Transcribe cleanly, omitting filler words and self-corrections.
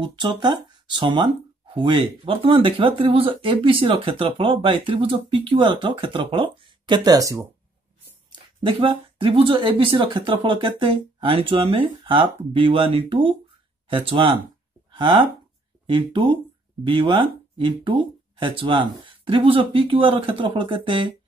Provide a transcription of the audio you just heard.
ଉଚ୍ଚତା ସମାନ ହୁଏ। ବର୍ତ୍ତମାନ ଦେଖିବା ତ୍ରିଭୁଜ ABC ର କ୍ଷେତ୍ରଫଳ ବାଇ ତ୍ରିଭୁଜ PQR ର କ୍ଷେତ୍ରଫଳ କେତେ ଆସିବ। ଦେଖିବା ତ୍ରିଭୁଜ ABC ର କ୍ଷେତ୍ରଫଳ କେତେ ଆଣିଛୁ ଆମେ, half B1 into H1, half into B1 into H1। ତ୍ରିଭୁଜ PQR ର କ୍ଷେତ୍ରଫଳ କେତେ?